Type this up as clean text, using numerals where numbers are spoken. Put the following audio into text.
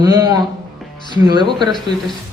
Тому сміливо користуйтесь.